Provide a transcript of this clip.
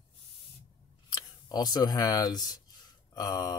Also has